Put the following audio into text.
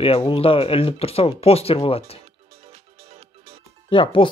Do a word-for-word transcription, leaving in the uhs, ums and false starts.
Иә, ол да ілініп тұрса, ол постер болады. Иә.